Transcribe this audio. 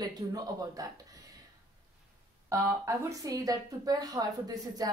Let you know about that. I would say that prepare hard for this exam.